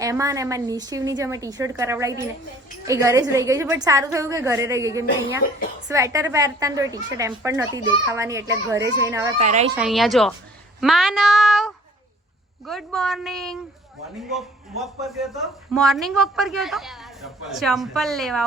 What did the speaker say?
એમાં ને એમાં નિશિવની જે અમે ટી શર્ટ કરાવડાવી હતી ને, એ ઘરે જ રહી ગઈ છે. બટ સારું થયું કે ઘરે રહી ગઈ, કેમ કે અહીંયા સ્વેટર પહેરતા ને તો ટી શર્ટ એમ પણ નથી દેખાવાની, એટલે ઘરે જઈને હવે પહેરાઈશ. અહીંયા જો માનવ, good morning. Morning walk પર ગયો તો? મોર્નિંગ વોક પર ગયો તો ચંપલ લેવા.